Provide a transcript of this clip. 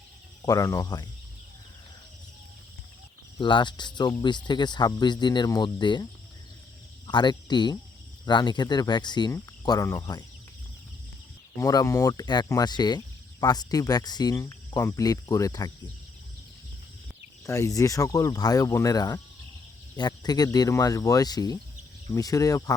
করানো হয়। লাস্ট 24 থেকে 26 দিনের মধ্যে আরেকটি রানীক্ষেতের ভ্যাকসিন করানো হয়। আমরা মোট এক মাসে 5টি ভ্যাকসিন কমপ্লিট করে থাকি। তাই যে সকল ভাই ও বোনেরা 1 থেকে 1.5 মাস বয়সী মিশরীয়।